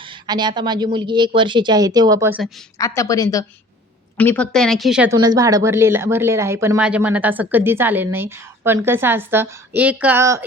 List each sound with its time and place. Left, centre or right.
0.0 s a woman's voice: centre
2.7 s speech: centre
5.1 s speech: centre